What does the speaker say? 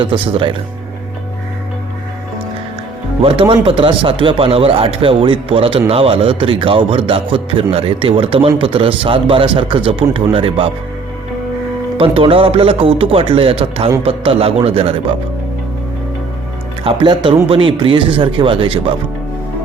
तसंच राहिलं. वर्तमानपत्रात सातव्या पानावर आठव्या ओळीत पोराचं नाव आलं तरी गावभर दाखवत फिरणारे, ते वर्तमानपत्र सात बारासारखं जपून ठेवणारे बाप. पण तोंडावर आपल्याला कौतुक वाटलं याचा थांगपत्ता लागू न देणारे बाप. आपल्या तरुणपणी प्रियसीसारखे वागायचे बाप.